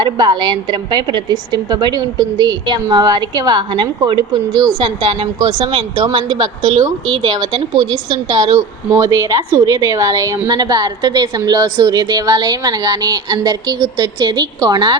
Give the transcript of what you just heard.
బాలయంత్రంపై ప్రతిష్ఠింపబడి ఉంటుంది. ఈ అమ్మవారికి వాహనం కోడిపుంజు. సంతానం కోసం ఎంతో మంది భక్తులు ఈ దేవతను పూజిస్తుంటారు. మోధేరా సూర్య దేవాలయం. మన భారతదేశంలో సూర్య దేవాలయం అనగానే అందరికీ గుర్తొచ్చేది కోణార్క్.